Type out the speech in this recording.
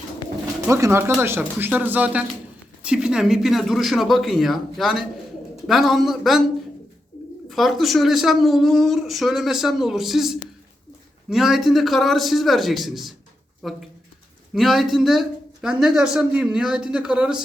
Bakın arkadaşlar, kuşların zaten tipine, mipine, duruşuna bakın ya. Yani ben farklı söylesem ne olur, söylemesem ne olur? Siz nihayetinde kararı siz vereceksiniz. Bak nihayetinde ben ne dersem diyeyim, nihayetinde kararı